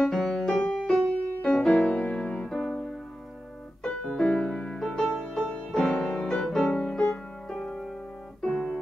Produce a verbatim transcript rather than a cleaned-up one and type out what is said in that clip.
(no speech)